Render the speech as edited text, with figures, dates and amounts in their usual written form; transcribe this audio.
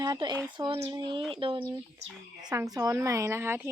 นะคะตัวเองซนนี้โดน สั่งสอนใหม่นะคะที่